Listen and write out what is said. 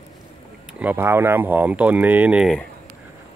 มะพร้าวน้ำหอมต้นนี้นี่